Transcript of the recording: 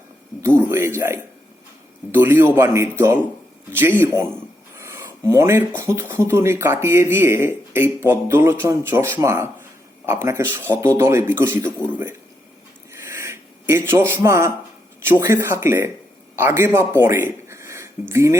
দূর হয়ে যায়। দলীয় বা নির্দল যেই হন, মনের খুঁতখুঁতুনি কাটিয়ে দিয়ে এই পদ্মলোচন চশমা আপনাকে শতদলে বিকশিত করবে। এ চশমা চোখে থাকলে আগে বা পরে দিনে।